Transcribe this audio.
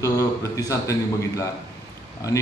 प्रतिसाद त्यांनी बघितला आणि.